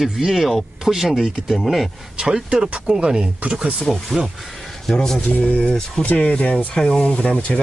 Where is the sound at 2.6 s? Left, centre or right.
Right.